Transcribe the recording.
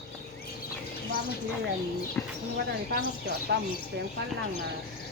ว่าเมื่อกี้แรงว่าได้ป้าเขาจอดปั๊มแปรงฟันล้างหน้า